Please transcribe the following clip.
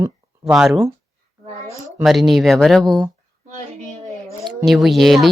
వారు, మరి నీవెవరవు? నీవు.